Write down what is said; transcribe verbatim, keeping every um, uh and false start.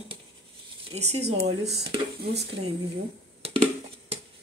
Esses óleos nos cremes, viu?